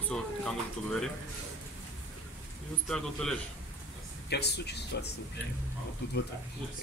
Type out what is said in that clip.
Гласуваха така нужното доверие и успях да отбележа. Как се случи ситуацията отвътре?